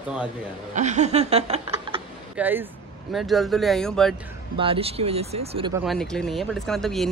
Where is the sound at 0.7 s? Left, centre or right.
Right.